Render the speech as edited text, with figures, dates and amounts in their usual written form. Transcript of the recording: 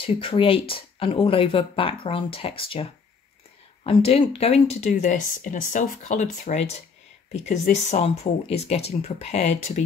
to create an allover background texture. I'm going to do this in a self-coloured thread because this sample is getting prepared to be